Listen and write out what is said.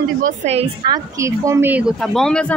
De vocês aqui comigo, tá bom, meus amigos?